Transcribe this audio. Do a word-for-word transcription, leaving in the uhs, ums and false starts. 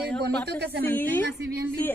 Es bonito que se mantenga así bien limpio.